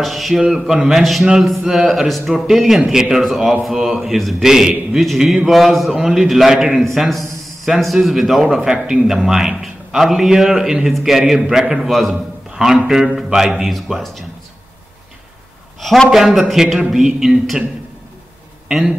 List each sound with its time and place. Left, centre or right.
0.0 s a sound: centre
0.4 s a man's voice: centre
6.8 s a man's voice: centre
11.9 s a man's voice: centre
16.1 s a man's voice: centre
18.7 s speech: centre